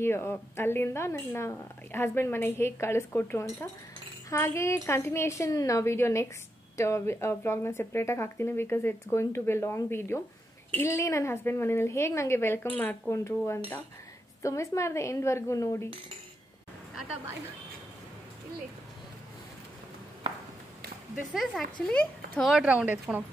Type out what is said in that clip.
ಅಲ್ಲಿಂದ ನನ್ನ ಹಸ್ಬೆಂಡ್ ಮನೆಗೆ ಹೇಗೆ ಕಳಿಸ್ಕೊಟ್ರು ಅಂತ. ಹಾಗೆ continuation video next ವ್ಲಾಗ್ನ ಸೆಪ್ರೇಟಾಗಿ ಹಾಕ್ತೀನಿ, because it's going to be long video. ಇಲ್ಲಿ ನನ್ನ ಹಸ್ಬೆಂಡ್ ಮನೆಯಲ್ಲಿ ಹೇಗೆ ನನಗೆ welcome ಮಾಡಿಕೊಂಡ್ರು ಅಂತ. ಸೊ ಮಿಸ್ ಮಾಡಿದೆ ಎಂಡ್ವರೆಗೂ ನೋಡಿ. ಟಾಟಾ ಬಾಯ್. ಇಲ್ಲಿ this is actually third round ಎತ್ಕೊಂಡು.